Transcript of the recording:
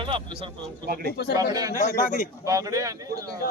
आपले सरपंच बागडे. बागडे आणि.